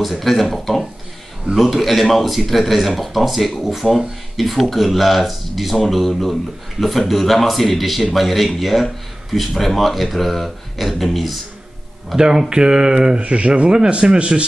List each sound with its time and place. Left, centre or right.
0.2 s a man's voice: centre
12.2 s speech: right
13.2 s speech: right